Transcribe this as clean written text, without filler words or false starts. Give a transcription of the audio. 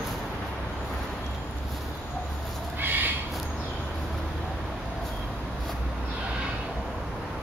(no speech)